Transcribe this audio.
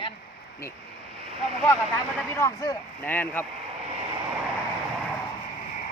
นี่ พ่อกับตามมันจะพี่น้องซื้อ แน่นครับ